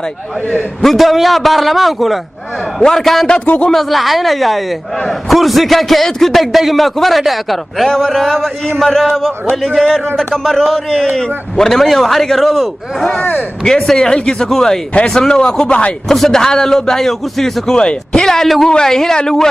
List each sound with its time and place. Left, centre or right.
0.8 s a man's voice: centre
3.4 s speech: left
3.7 s a man's voice: centre
13.7 s a man's voice: centre
16.1 s a man's voice: centre